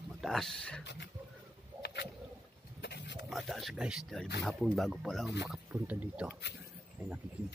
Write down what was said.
Mataas. Mataas guys, dahil mga hapon bago pa lang makapunta dito ay nakikita.